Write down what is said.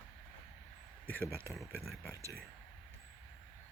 I chyba to lubię najbardziej.